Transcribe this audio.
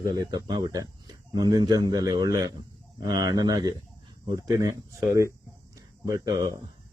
ತಪ್ಪು ಮಾಡ್ಬಿಟ್ಟೆ. ಮುಂದಿನ ಜನ್ಮದಲ್ಲಿ ಒಳ್ಳೆ ಅಣ್ಣನಾಗಿ ಹುಡ್ತೀನಿ. ಸಾರಿ, ಬಟ್.